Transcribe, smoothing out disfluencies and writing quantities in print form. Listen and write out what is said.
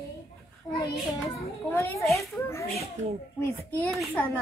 ¿Cómo le dice esto? ¿Cómo le dice esto? Güisquil, zanahoria.